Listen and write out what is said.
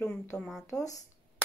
Plum tomatoes.